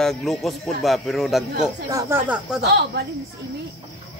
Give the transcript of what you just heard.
Glucose pod ba pero dagko. Ta. Oh, bali Miss Imi.